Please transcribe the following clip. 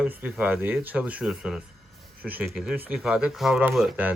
Üslü ifadeyi çalışıyorsunuz. Şu şekilde üslü ifade kavramı.